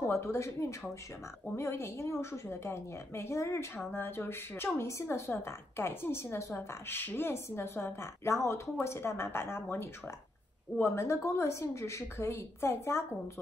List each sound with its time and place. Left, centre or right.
0.1 s a woman's voice: left